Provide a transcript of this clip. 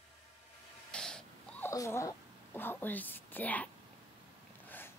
What was that?